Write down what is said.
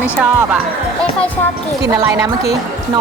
ไม่ชอบอ่ะ ไม่ค่อยชอบกิน กินอะไรนะเมื่อกี้น